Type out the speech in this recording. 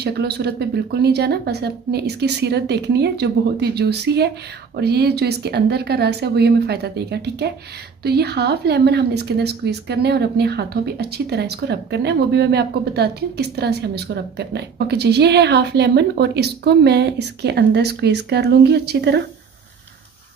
शक्ल सूरत पे बिल्कुल नहीं जाना, बस अपने इसकी सीरत देखनी है जो बहुत ही जूसी है और ये जो इसके अंदर का रस है वही हमें फ़ायदा देगा, ठीक है। तो ये हाफ लेमन हमने इसके अंदर स्क्वीज़ करना है और अपने हाथों पे अच्छी तरह इसको रब करना है। वो भी मैं आपको बताती हूँ किस तरह से हमें इसको रब करना है। ओके जी, ये है हाफ लेमन और इसको मैं इसके अंदर स्क्वीज़ कर लूँगी अच्छी तरह।